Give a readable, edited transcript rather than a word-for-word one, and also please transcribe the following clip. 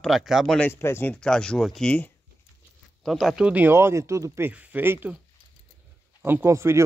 Pra cá, olha esse pezinho de caju aqui. Então tá tudo em ordem, tudo perfeito. Vamos conferir.